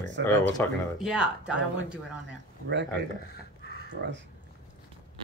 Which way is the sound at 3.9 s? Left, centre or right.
Right.